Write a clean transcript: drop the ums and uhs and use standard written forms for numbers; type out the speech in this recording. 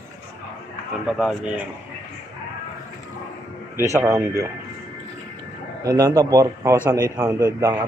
Ang batalya niya. Di sa cambio. Ano lang to, 4,800 lang.